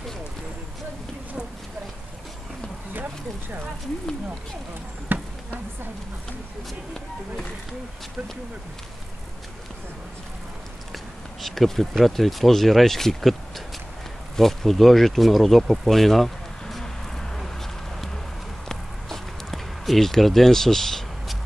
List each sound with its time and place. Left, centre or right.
5.1 s insect: right
11.4 s speech: centre
18.7 s a sound: centre